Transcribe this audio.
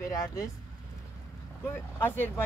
Verərdiniz. Qoy Azərbaycan.